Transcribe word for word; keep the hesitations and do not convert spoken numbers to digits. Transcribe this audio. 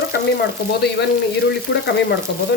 ಕಮ್ಮಿ ಮಾಡ್ಕೋಬೋದು, ಈವನ್ ಈರುಳ್ಳಿ ಕೂಡ ಕಮ್ಮಿ ಮಾಡ್ಕೋಬೋದು.